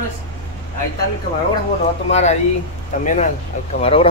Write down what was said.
Ahí está mi camarógrafo, lo va a tomar ahí también al camarógrafo.